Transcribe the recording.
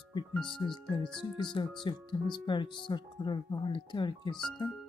Bugün sizler için güzel çiftimiz Bergüzar Korel ve Halit Ergenç'ten.